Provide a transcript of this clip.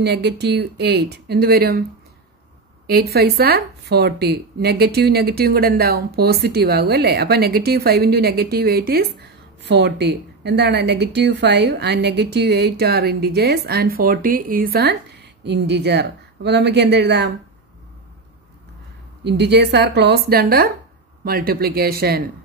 Negative 8 എന്ത് വരും? 8 5 are 40. Negative നെഗറ്റീവും കൂടെ എന്താവും? പോസിറ്റീവ് ആകും അല്ലേ? അപ്പൊ negative 5 into negative 8 is 40. എന്താണ്? Negative 5 and negative 8 are integers and 40 is an integer. അപ്പൊ നമുക്ക് എന്തെഴുതാം? Integers are closed under multiplication.